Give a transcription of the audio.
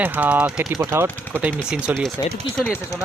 খেতি পথাৰত গোটেই মেচিন চলি আছে। এইটো কি চলি আছে সোণা?